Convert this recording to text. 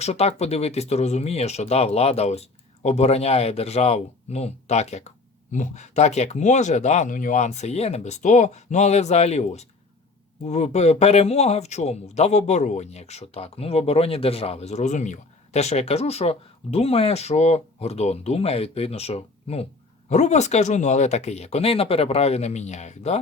Якщо так подивитись, то розуміє, що да, влада ось обороняє державу, ну, так як може, да, ну, нюанси є, не без того, ну, але взагалі ось. Перемога в чому? Да, в обороні, якщо так. Ну, в обороні держави, зрозуміло. Те, що я кажу, що думає, що Гордон думає, відповідно, що, ну, грубо скажу, ну, але так і є. Коней на переправі не міняють, да?